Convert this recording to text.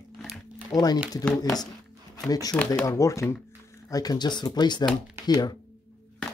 All I need to do is make sure they are working. I can just replace them here.